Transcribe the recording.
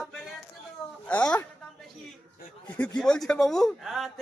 হ্যাঁ, কি বলছেন বাবু?